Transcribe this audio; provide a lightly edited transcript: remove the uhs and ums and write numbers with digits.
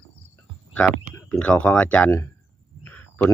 ครับ เป็นข้าวของอาจารย์